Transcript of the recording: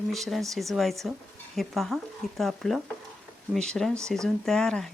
मिश्रण शिजवायचं. हे पहा, इथं आपलं मिश्रण शिजून तयार आहे.